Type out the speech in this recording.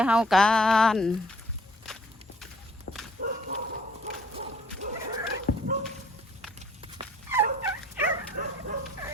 เฮากัน